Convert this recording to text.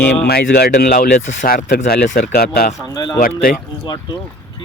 माईज garden लावल्याचं सार्थक झाल्यासारखं आता सांगायला वाटतंय. वाटतो.